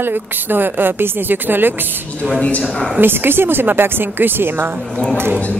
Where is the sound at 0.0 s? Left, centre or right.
Right.